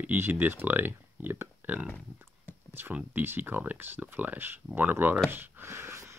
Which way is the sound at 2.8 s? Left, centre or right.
Right.